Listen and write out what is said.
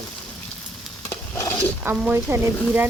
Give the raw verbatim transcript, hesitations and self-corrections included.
আম্মু এখানে বিরিয়ানি।